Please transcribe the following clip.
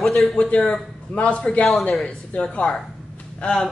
What their miles per gallon there is, if they're a car.